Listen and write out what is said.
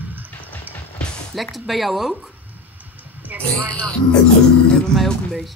Lekt het bij jou ook? Ja, bij mij wel. Ja, bij mij ook een beetje.